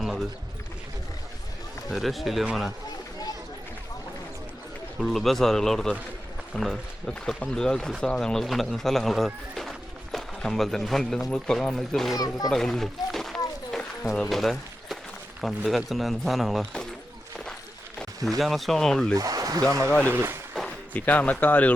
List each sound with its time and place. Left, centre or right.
1.9 s speech: centre
4.9 s a man's voice: centre
12.1 s speech: left
12.5 s speech: centre
13.7 s run: centre
14.2 s speech: centre
18.3 s speech: centre
19.1 s speech: right
19.9 s speech: left
20.1 s a sound: right
20.9 s speech: centre